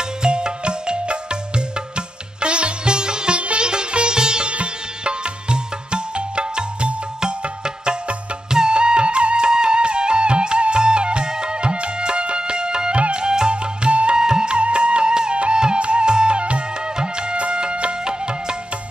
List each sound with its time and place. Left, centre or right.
0.2 s music: right
2.0 s sitar: right
3.3 s sitar: right
4.5 s music: right
12.9 s music: right
13.2 s music: right
13.8 s music: right
14.2 s music: right
14.5 s music: right